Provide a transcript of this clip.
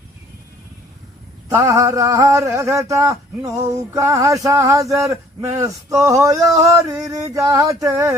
তাহারার একটা নৌকা সাহায্যের মেস্ত হরির ঘাটে।